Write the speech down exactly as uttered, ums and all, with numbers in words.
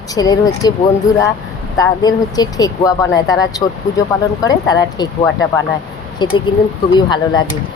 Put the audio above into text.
ছেলের হচ্ছে বন্ধুরা, তাদের হচ্ছে ঠেকুয়া বানায়, তারা ছট পুজো পালন করে, তারা ঠেকুয়াটা বানায়, খেতে কিন্তু খুবই ভালো লাগে।